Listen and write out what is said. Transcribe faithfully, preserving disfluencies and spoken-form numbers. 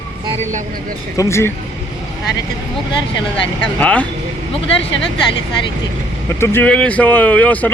बारी लागून दर्शन. तुमची? साऱ्याचे मुखदर्शन झाले. हा. मुखदर्शनच झाले सारेचे. मग तुमची वेगळी सव- व्यवस्था.